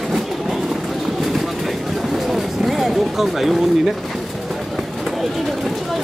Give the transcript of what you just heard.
そうですね。 4日ぐらい余分にね。